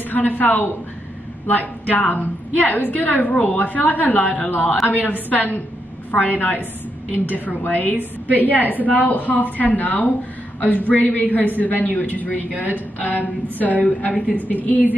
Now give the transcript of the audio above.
Kind of felt like, damn. Yeah, it was good overall. I feel like I learned a lot. I mean, I've spent Friday nights in different ways. But yeah, it's about 10:30 now. I was really, really close to the venue, which is really good. So everything's been easy.